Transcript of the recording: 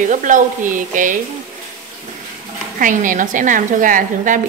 Ướp lâu thì cái hành này nó sẽ làm cho gà chúng ta bị.